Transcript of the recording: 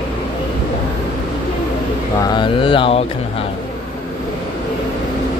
啊，让我看下。